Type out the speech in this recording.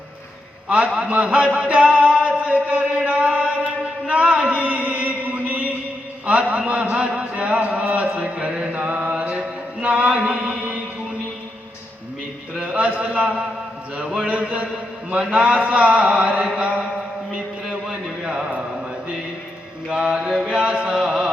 आत्महत्याच करणार नाही कुणी, आत्महत्याच करणार नाही कुणी. मित्र असला जवळ जर मनासारखा, मित्र वनव्यामध्ये गारव्यासा.